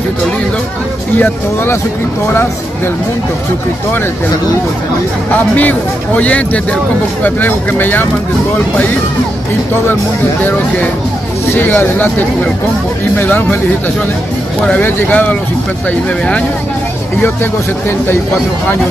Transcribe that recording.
Lindo, y a todas las suscriptoras del mundo, suscriptores del mundo, amigos, oyentes del Combo Cuscatleco que me llaman de todo el país y todo el mundo entero, que siga adelante con el combo, y me dan felicitaciones por haber llegado a los 59 años, y yo tengo 74 años.